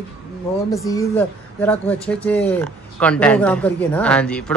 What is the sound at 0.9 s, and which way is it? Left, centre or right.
Speech, centre.